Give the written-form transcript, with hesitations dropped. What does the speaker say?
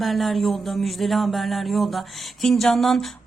Haberler yolda, müjdeli haberler yolda. Fincandan.